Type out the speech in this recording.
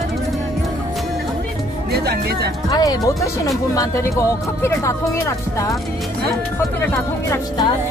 내장, 내장. 아예 못 드시는 분만 드리고 커피를 다 통일합시다. 네? 커피를 다 통일합시다.